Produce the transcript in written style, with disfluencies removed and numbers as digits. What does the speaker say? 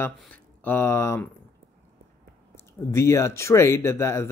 trade that